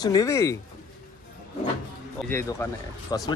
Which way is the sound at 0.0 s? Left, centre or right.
Centre.